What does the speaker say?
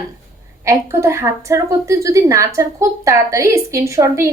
এক কথায় হাতছাড়া করতে যদি না চান, খুব তাড়াতাড়ি স্ক্রিনশট দিয়ে।